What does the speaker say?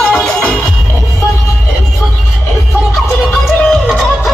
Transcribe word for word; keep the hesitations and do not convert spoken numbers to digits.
A for, A for, A for.